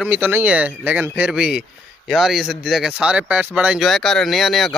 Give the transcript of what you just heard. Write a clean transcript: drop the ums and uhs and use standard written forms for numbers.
गर्मी तो नहीं है, लेकिन फिर भी यार ये देखे सारे पेट्स बड़ा एंजॉय कर रहे हैं, नया नया।